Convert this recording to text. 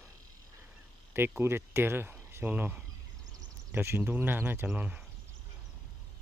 Tê cú để tiền rồi xong nó cho chuyện đúng na nó cho nó.